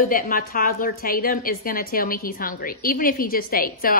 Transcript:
That my toddler Taytum is gonna tell me he's hungry, even if he just ate. So